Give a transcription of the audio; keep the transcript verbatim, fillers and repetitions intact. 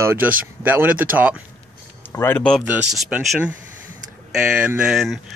So just that one at the top, right above the suspension, and then